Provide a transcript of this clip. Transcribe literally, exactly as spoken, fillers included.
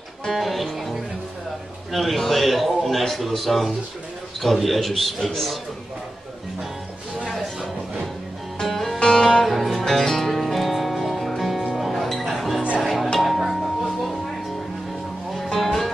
Now we're gonna play a, a nice little song. It's called The Edge of Space.